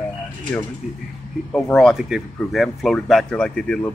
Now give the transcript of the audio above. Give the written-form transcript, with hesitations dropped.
Overall, I think they've improved. They haven't floated back there like they did a little.